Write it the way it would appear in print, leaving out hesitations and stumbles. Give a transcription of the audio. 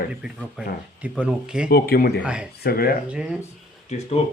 Lipid profile ती पण okay okay मध्ये आहे. सगळ्या म्हणजे टेस्ट.